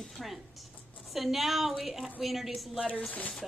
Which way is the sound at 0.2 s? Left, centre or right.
Centre.